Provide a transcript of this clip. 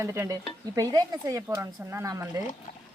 வந்துட்டு இப்போ இதை என்ன செய்ய போகிறோன்னு சொன்னால், நான் வந்து